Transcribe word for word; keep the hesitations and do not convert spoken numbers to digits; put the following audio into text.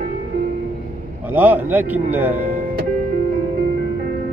Voilà، هنا كاين.